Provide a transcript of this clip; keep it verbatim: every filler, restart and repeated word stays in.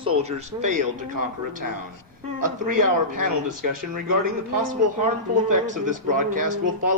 Soldiers failed to conquer a town. A three-hour panel discussion regarding the possible harmful effects of this broadcast will follow.